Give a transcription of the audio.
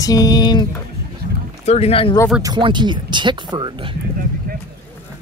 1939 Rover 20 Tickford.